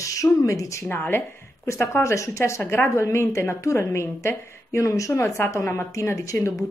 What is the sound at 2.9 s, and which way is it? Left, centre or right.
A woman's voice, left.